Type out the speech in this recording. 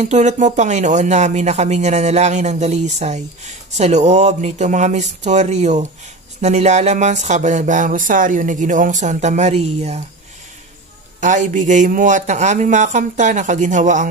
Tulad mo, Panginoon namin, na kaming nananalangin ng dalisay sa loob nito mga misteryo na nilalaman sa Kabanal-banang Rosaryo ni Ginoong Santa Maria. Ay ibigay mo at ng aming makamtan ang kaginhawaang.